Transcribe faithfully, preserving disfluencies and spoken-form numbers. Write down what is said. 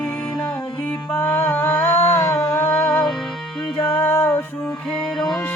নাহি পাও, যাও সুখের।